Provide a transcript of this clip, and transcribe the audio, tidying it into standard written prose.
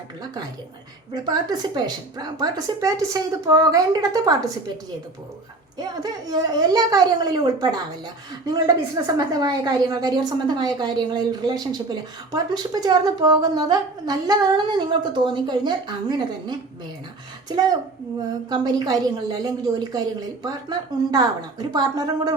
ആയിട്ടുള്ള കാര്യങ്ങൾ. ഇവിടെ പാർട്ടിസിപ്പേറ്റ് ചെയ്ത് പോകേണ്ടിടത്ത് പാർട്ടിസിപ്പേറ്റ് ചെയ്ത് പോവുക. അത് എല്ലാ കാര്യങ്ങളിലും ഉൾപ്പെടാമല്ലോ. നിങ്ങളുടെ ബിസിനസ് സംബന്ധമായ കാര്യങ്ങൾ, കരിയർ സംബന്ധമായ കാര്യങ്ങളിൽ, റിലേഷൻഷിപ്പിൽ പാർട്ട്ണർഷിപ്പ് ചേർന്ന് പോകുന്നത് നല്ലതാണെന്ന് നിങ്ങൾക്ക് തോന്നിക്കഴിഞ്ഞാൽ അങ്ങനെ തന്നെ വേണം. ചില കമ്പനി കാര്യങ്ങളിൽ അല്ലെങ്കിൽ ജോലി കാര്യങ്ങളിൽ പാർട്ട്ണർ ഉണ്ടാവണം. ഒരു പാർട്ട്ണറും കൂടെ.